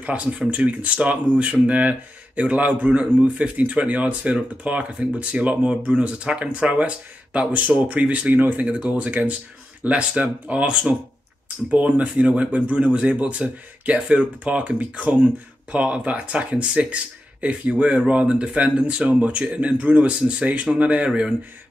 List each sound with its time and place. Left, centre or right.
0.0 s speech: right